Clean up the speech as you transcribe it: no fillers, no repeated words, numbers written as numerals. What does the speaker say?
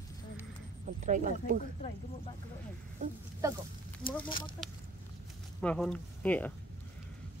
មន្ត្រីបាំងពឹស ត្រីក៏មកបាក់ក្រ ទឹកមើលមកបាក់ទឹក មកហ៊ុនងាក។